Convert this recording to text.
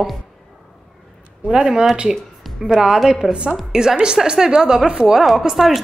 Uradimo, znači, brada i prsa. I zamisli šta je bila dobra fora, ovako staviš.